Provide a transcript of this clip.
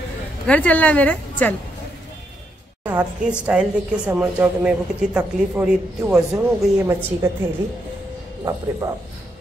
घर चलना है मेरे, चल। हाथ की स्टाइल देख के समझ जाओ कि मेरे को कितनी तकलीफ हो रही है, इतनी वजन हो गई है मच्छी का थैली, बाप रे बाप।